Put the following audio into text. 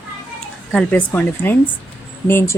కలిపేసుకోండి ఫ్రెండ్స్. నేను.